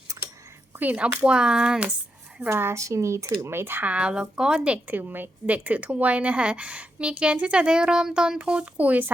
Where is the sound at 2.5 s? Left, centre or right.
Right.